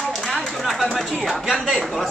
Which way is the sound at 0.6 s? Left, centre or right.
Centre.